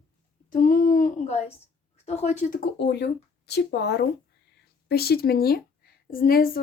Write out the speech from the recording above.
Тому, guys, хто хоче таку Улю чи пару, пишіть мені знизу.